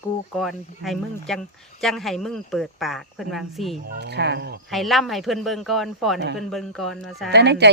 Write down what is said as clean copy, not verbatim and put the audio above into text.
กูก่อนให้มึงจังให้มึงเปิดปากเพิ่นว่าจั่งซี้ ค่ะ ให้ล่ำให้เพิ่นเบิ่งก่อนฟ้อนให้เพิ่นเบิ่งก่อนว่าซั่น แต่ในใจ